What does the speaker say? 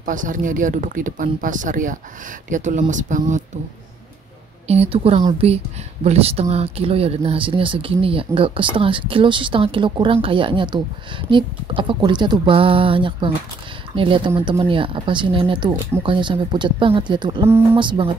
Pasarnya dia duduk di depan pasar ya. Dia tuh lemes banget tuh. Ini tuh kurang lebih beli setengah kilo ya, dan hasilnya segini ya. Nggak ke setengah kilo sih, setengah kilo kurang kayaknya tuh. Ini apa kulitnya tuh banyak banget. Nih lihat teman-teman ya, apa sih nenek tuh mukanya sampai pucat banget ya tuh, lemes banget.